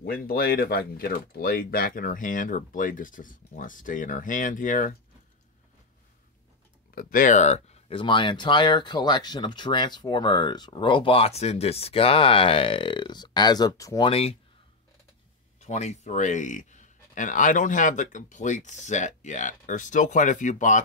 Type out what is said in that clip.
Windblade, if I can get her blade back in her hand. Her blade just doesn't want to stay in her hand here. But there is my entire collection of Transformers Robots in Disguise as of 2023. And I don't have the complete set yet. There's still quite a few bots